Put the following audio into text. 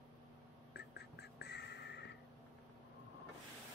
(no speech)